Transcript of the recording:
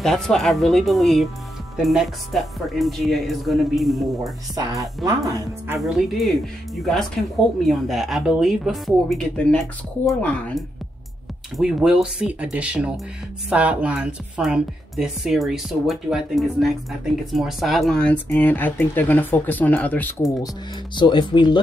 That's why I really believe the next step for MGA is going to be more sidelines. I really do. You guys can quote me on that. I believe before we get the next core line, we will see additional sidelines from this series. So what do I think is next? I think it's more sidelines, and I think they're going to focus on the other schools. So if we look